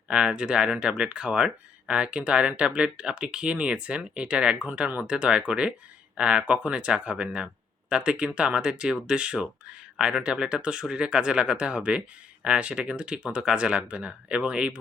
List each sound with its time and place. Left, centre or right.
0.1 s speech: centre